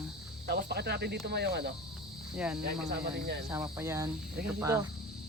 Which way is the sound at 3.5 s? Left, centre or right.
Centre.